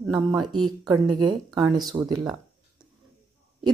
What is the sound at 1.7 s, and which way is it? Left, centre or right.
Speech, centre.